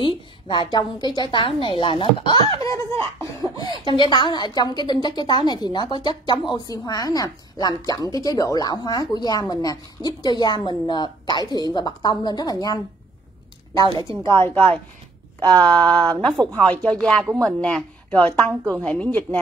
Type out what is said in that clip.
Và trong cái trái táo này là nó trong trái táo này, trong cái tinh chất trái táo này thì nó có chất chống oxy hóa nè, làm chậm cái chế độ lão hóa của da mình nè, giúp cho da mình cải thiện và bật tông lên rất là nhanh. Đâu để xin coi coi. Nó phục hồi cho da của mình nè, rồi tăng cường hệ miễn dịch nè.